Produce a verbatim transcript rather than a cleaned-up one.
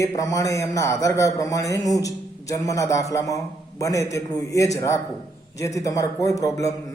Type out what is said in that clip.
એ પ્રમાણે એમના આધાર કાર્ડ પ્રમાણેનું જ જન્મના દાખલામાં બને તેટલું એ જ રાખવું, જેથી તમારે કોઈ પ્રોબ્લેમ.